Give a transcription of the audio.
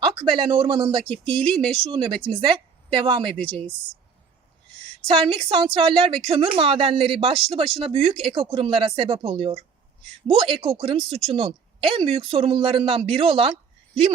Akbelen Ormanı'ndaki fiili meşru nöbetimize devam edeceğiz. Termik santraller ve kömür madenleri başlı başına büyük ekokırımlara sebep oluyor. Bu ekokırım suçunun en büyük sorumlularından biri olan Lima